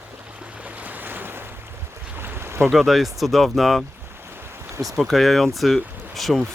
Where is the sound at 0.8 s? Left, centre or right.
Right.